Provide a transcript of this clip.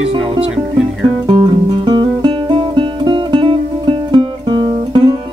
These notes in here.